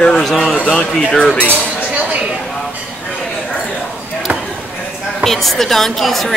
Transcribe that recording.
Arizona Donkey Derby. It's the donkey's